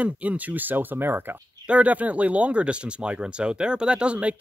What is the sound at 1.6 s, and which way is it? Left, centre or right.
Speech, right.